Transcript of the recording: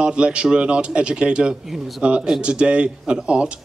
Art lecturer, an art educator, and today an art